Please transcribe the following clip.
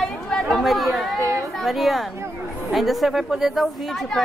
Ô Mariana, ainda você vai poder dar o vídeo pra